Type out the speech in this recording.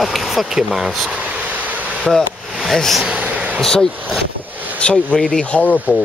Fuck your mask. But it's like really horrible.